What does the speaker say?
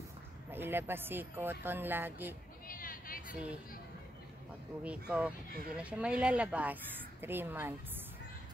Mailabas si Cotton lagi. Kasi pag uwi ko, hindi na siya mailalabas. 3 months.